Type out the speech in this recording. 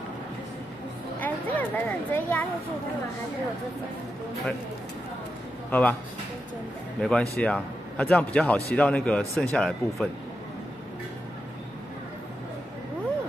哎，这个真的直接压下去，干嘛还是有这种？哎，好吧，没关系啊，它这样比较好吸到那个剩下来的部分。嗯。